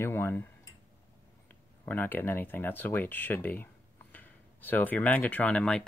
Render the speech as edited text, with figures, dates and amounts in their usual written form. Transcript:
New one, we're not getting anything. That's the way it should be. So if you're Magnatron, it might